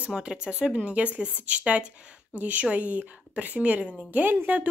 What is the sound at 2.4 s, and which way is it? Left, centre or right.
A woman's voice, right.